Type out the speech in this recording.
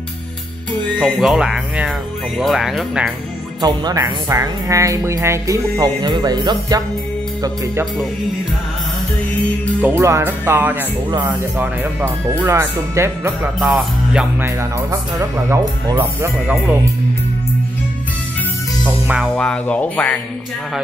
Thùng gỗ lạng nha, thùng gỗ lạng rất nặng, thùng nó nặng khoảng 22 kg một thùng nha quý vị, rất chất, cực kỳ chất luôn. Củ loa rất to nha, củ loa to này rất to, củ loa trung chép rất là to. Dòng này là nội thất nó rất là gấu, bộ lọc rất là gấu luôn. Thùng màu gỗ vàng nó hơi.